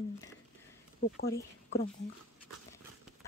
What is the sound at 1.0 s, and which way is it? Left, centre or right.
Speech, left.